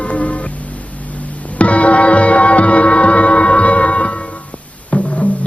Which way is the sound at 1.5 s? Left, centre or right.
Left.